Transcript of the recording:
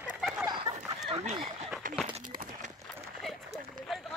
Parveen.